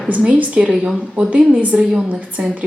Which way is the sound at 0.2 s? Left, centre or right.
Right.